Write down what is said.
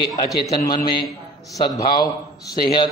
अचेतन मन में सद्भाव, सेहत।